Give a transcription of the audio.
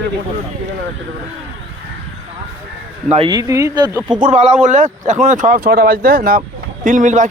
না, ইট পুকুর বালা বললে এখন 6টা বাজতে না 3 মিনিট বাকি।